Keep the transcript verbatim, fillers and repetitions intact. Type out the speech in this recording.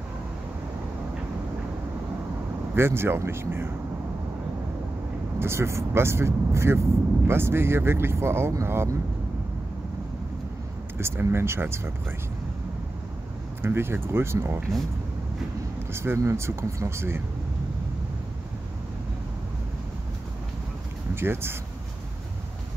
Werden sie auch nicht mehr. Das wir, was wir, für, was wir hier wirklich vor Augen haben, ist ein Menschheitsverbrechen. In welcher Größenordnung, das werden wir in Zukunft noch sehen. Und jetzt?